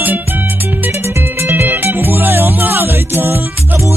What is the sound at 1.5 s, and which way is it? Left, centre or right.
Music, right.